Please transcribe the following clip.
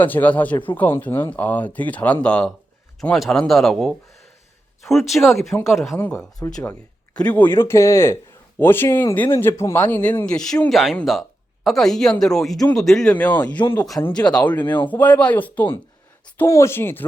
제가 사실 풀카운트는 아, 되게 잘한다, 정말 잘한다라고 솔직하게 평가를 하는 거예요. 솔직하게. 그리고 이렇게 워싱 내는 제품 많이 내는 게 쉬운 게 아닙니다. 아까 얘기한 대로 이 정도 내려면, 이 정도 간지가 나오려면 호발바이오 스톤 워싱이